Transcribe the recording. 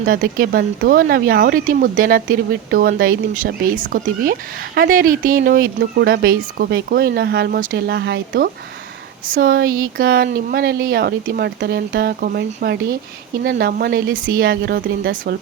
ಅದಕ್ಕೆ ಬಂತು. ನಾವು ಯಾವ ರೀತಿ ಮುದ್ದೆನ ತಿರುವಿಟ್ಟು ಒಂದು 5 ನಿಮಿಷ ಬೇಯಿಸ್ಕೋತೀವಿ, ಅದೇ ರೀತಿ ಇನ್ನು ಇದನ್ನು ಕೂಡ ಬೇಯಿಸ್ಕೋಬೇಕು. ಇನ್ನು ಆಲ್ಮೋಸ್ಟ್ ಎಲ್ಲ ಆಯಿತು. ಸೊ ಈಗ ನಿಮ್ಮ ಮನೇಲಿ ಯಾವ ರೀತಿ ಮಾಡ್ತಾರೆ ಅಂತ ಕಾಮೆಂಟ್ ಮಾಡಿ. ಇನ್ನು ನಮ್ಮ ಮನೇಲಿ ಸಿಹಿ ಆಗಿರೋದ್ರಿಂದ ಸ್ವಲ್ಪ.